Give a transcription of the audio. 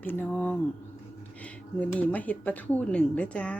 พี่น้อง มื้อนี้มาเฮ็ดปลาทูนึ่งเด้อจ้า